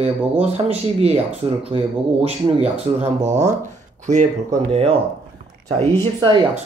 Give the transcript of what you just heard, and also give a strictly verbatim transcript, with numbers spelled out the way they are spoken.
구해보고 삼십이의 약수를 구해보고 오십육의 약수를 한번 구해볼 건데요. 자, 이십사의 약수.